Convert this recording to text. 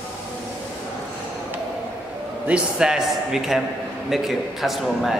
This size we can make it customized.